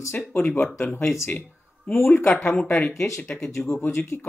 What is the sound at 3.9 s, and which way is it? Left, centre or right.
Speech, left.